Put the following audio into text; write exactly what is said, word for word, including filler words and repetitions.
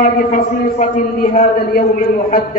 خصيصة لهذا اليوم المحدد.